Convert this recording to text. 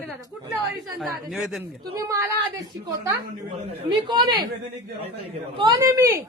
कुठल्या वरिष्ठांचा आदेश? निवेदन घ्या. तुम्ही मला आदेश शिकवता? मी कोण आहे? कोण आहे मी?